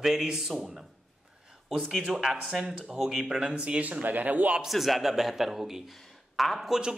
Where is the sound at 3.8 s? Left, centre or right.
Right.